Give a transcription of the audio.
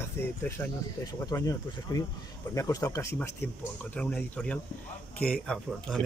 Hace 3 años, 3 o 4 años me puse a escribir, pues me ha costado casi más tiempo encontrar una editorial que afortunadamente.